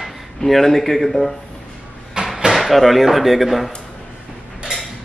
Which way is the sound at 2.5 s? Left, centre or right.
Centre.